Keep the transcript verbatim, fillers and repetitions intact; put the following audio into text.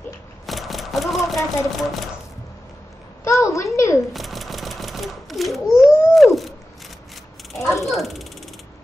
Aku baru perasan ada polis. Tahu benda. Uh. Apa?